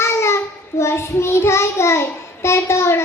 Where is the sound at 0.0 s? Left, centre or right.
Left.